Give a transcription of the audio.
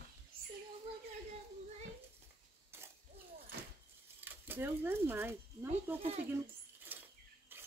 Deus é mais. Não tô conseguindo.